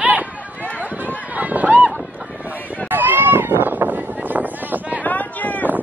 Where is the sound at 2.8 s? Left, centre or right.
Right.